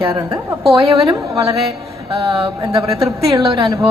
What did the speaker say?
ാറുണ്ട്. പോയവരും വളരെ എന്താ പറയുക, തൃപ്തിയുള്ള ഒരു അനുഭവം.